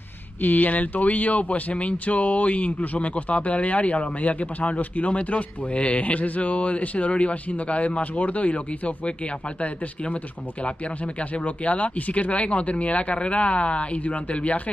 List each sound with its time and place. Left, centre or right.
0.4 s speech: left
11.1 s speech: left